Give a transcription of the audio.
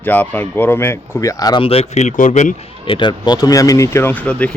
যা আপনার গরমে খুবই আরামদায়ক ফিল করবেন। এটার প্রথমে আমি নিচের অংশটা দেখে।